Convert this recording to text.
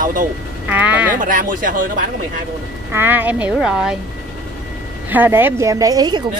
Auto. À. Còn nếu mà ra mua xe hơi nó bán có 12V. À em hiểu rồi. Để em về em để ý cái cục.